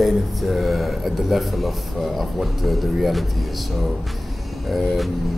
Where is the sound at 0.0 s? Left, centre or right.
Centre.